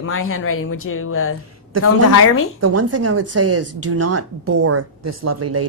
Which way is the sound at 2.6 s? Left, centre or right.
Right.